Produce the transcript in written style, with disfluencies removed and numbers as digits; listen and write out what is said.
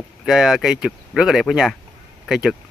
Cây trực rất là đẹp cả nhà. Cây trực.